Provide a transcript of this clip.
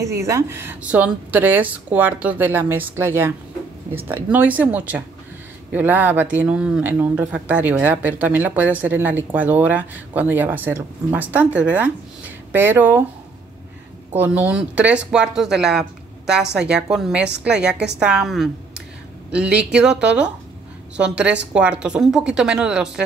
Medida son 3/4 de la mezcla ya. Está. No hice mucha. Yo la batí en un refractario, ¿verdad? Pero también la puede hacer en la licuadora cuando ya va a ser bastante, ¿verdad? Pero con un 3/4 de la taza ya con mezcla, ya que está líquido todo, son 3/4, un poquito menos de los 3.